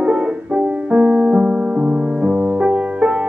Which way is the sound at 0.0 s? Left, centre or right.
Centre.